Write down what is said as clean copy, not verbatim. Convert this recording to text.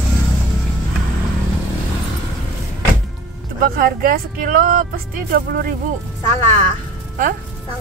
Tebak harga sekilo pasti 20.000. Salah. Hah?